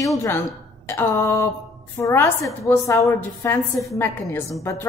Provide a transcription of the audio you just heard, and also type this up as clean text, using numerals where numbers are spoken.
Children, for us it was our defensive mechanism, but